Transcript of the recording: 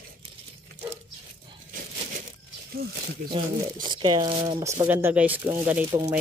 Ayan guys. Kaya mas maganda guys kung ganitong may